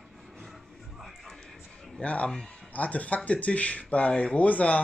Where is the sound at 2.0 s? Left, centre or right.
Left.